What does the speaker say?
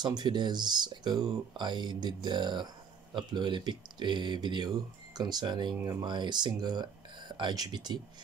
Some few days ago, I did upload a video concerning my single IGBT.